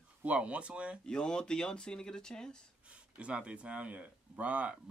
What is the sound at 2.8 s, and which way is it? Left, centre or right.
Speech, centre.